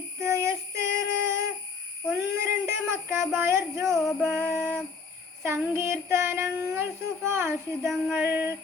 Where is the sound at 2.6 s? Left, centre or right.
Right.